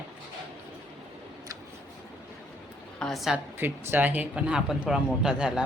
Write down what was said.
हा 7 फीटचा आहे, पण हा पण थोडा मोठा झाला.